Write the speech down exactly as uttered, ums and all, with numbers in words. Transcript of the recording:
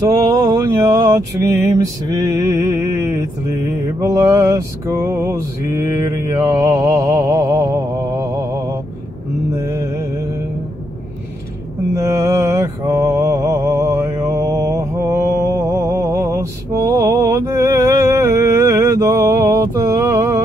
Сонячнім світлі блеску зір'яне. Нехай, о Господи, до